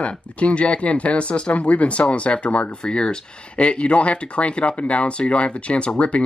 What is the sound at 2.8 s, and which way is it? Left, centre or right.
Speech, left.